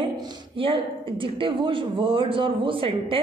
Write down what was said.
या एडजेक्टिव वो वर्ड्स और वो सेंटेंस।